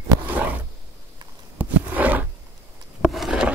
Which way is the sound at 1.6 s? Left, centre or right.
Right.